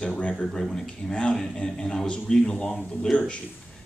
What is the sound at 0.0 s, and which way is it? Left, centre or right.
Speech, left.